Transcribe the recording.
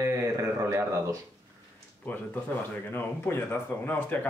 Rerolear dados. Pues entonces va a ser que no. Un puñetazo, una hostia.